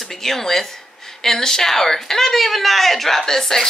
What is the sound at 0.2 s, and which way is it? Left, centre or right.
Speech, centre.